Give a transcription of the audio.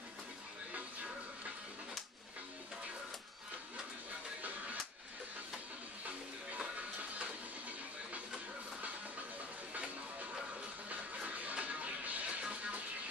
(no speech)